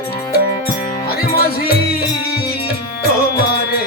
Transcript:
আরে মাঝি তোমারে।